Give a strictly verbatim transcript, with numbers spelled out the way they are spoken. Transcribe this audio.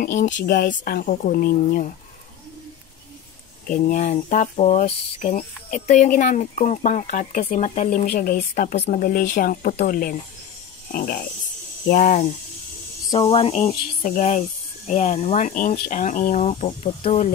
Inch guys ang kukunin nyo. Ganyan. Tapos, ito yung ginamit kong pangkat kasi matalim siya guys. Tapos madali siyang putulin. Ayan guys. Yan. So, one inch sa guys. Ayan. one inch ang iyong puputulin.